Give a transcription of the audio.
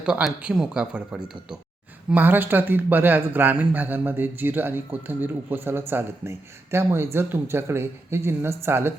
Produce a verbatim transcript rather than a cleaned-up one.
तो आणखी मोकळा फडफडीत होतो. महाराष्ट्रातील बऱ्याच ग्रामीण भागांमध्ये जिरं आणि कोथिंबीर उपवासाला चालत नाही. त्यामुळे जर तुमच्याकडे हे जिन्नस चालत.